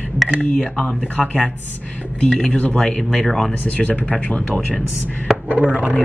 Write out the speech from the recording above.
The Cockettes, the Angels of Light, and later on the Sisters of Perpetual Indulgence were on the